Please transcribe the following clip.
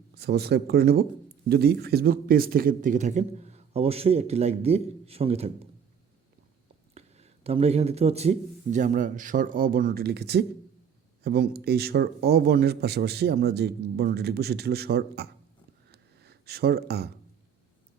Subscribe করে নেব। যদি ফেসবুক পেজ থেকে দেখে থাকেন, অবশ্যই একটি লাইক দিয়ে সঙ্গে থাকব। তো আমরা এখানে দেখতে পাচ্ছি যে আমরা স্বর অ বর্ণটি লিখেছি এবং এই স্বর অ বর্ণের পাশাপাশি আমরা যে বর্ণটি লিখব সেটি হলো স্বর আ। স্বর আ।